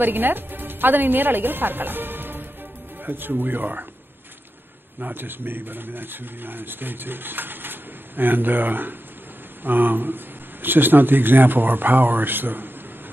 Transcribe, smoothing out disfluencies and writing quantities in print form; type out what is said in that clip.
வருகின்றனர். அதனை நேரலையில் பார்க்கலாம். That's who we are. Not just me, but I mean, that's who the United States is. And it's just not the example of our power, it's the